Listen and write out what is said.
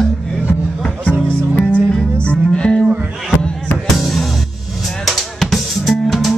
I was like, is somebody taping this? Like, you are.